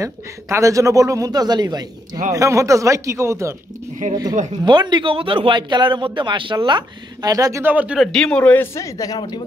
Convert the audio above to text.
তাদের জন্য বলবো মুমতাজ আলী ভাই। মুমতাজ ভাই কি কবুতর? মন্ডি কবুতর, হোয়াইট কালারের মধ্যে মাশাআল্লাহ। এটা কিন্তু আবার দুটো ডিমও রয়েছে, দেখেন আমার ডিম।